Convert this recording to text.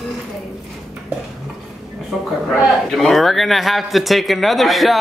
We're going to have to take another shot.